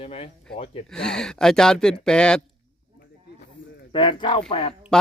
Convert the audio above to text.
ช่ไหมขอ79 อาจารย์เป็น8 898